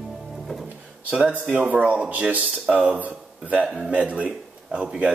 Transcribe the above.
So that's the overall gist of that medley. I hope you guys